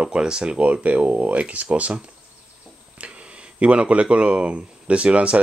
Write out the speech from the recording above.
Cuál es el golpe o X cosa. Y bueno, Coleco lo decidió lanzar.